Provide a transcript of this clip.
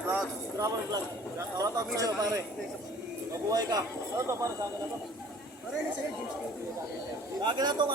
Vlog. Drummer Vlog. Shout out sa'yo, pare. Mabuhay ka. Ano to, pare? Sa akin na to. Pare, ano sa'yo, James TV. Sa akin na to.